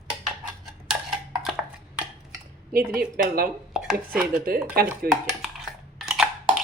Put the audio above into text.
ഇനി ഇത്തിരി വെള്ളം മിക്സ് ചെയ്തിട്ട് കലക്കി ഒഴിക്കാം.